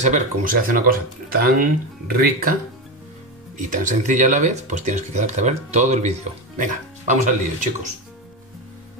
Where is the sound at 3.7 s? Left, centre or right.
Right.